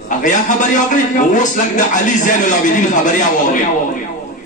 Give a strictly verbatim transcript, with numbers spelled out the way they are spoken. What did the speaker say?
هغه یا خبرې وکړې. اوس لږ د علي زین العابدین خبرې واورئ.